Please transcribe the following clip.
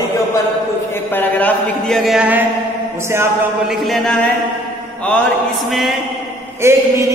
के ऊपर एक पैराग्राफ लिख दिया गया है, उसे आप लोगों को लिख लेना है और इसमें एक मीनिंग।